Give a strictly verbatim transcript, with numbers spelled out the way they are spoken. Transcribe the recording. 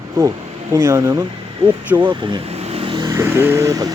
또 동해안에는 옥저와 동해 그렇게.